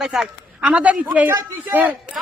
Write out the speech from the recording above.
চাই আমাদের।